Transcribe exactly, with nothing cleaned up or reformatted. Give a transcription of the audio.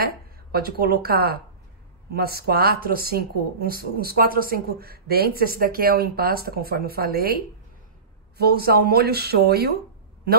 Pode colocar umas quatro ou cinco, uns, uns quatro ou cinco dentes. Esse daqui é o em pasta, conforme eu falei. Vou usar o molho shoyu. Não